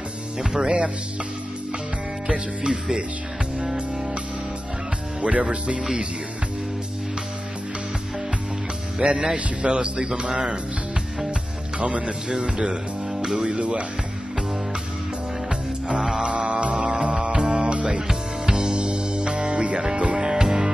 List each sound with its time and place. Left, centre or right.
0.4 s speech: right
0.7 s speech: right
2.3 s speech: right
5.2 s speech: right
8.9 s speech: right
9.6 s speech: right
11.8 s speech: right
13.5 s speech: right
16.0 s music: centre
16.3 s music: right
20.2 s music: right